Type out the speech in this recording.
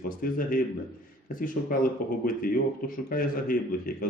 Спасти загибле. Та ці шукали погубити його, хто шукає загиблих, яка.